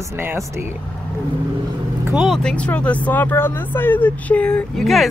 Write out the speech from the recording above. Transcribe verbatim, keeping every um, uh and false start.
Nasty. Cool, thanks for all the slobber on the side of the chair. You guys.